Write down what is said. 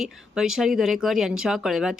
वैशाली दरेकर यांच्या कळव्यात.